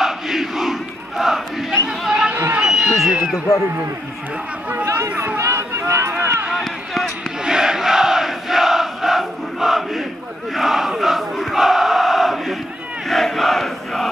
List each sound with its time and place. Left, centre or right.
0.0 s battle cry: centre
2.6 s a sound: centre
4.8 s speech: right
5.4 s a sound: right
6.1 s run: right
6.6 s a sound: centre
7.4 s battle cry: centre
10.5 s crowd: centre
13.1 s battle cry: centre